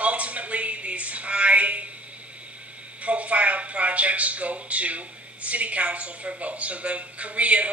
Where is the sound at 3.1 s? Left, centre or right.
Right.